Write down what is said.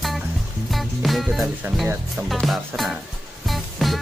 Ini kita bisa melihat pembuka Arsenal. Untuk